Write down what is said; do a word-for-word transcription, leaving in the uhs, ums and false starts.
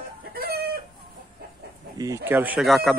E quero chegar a cada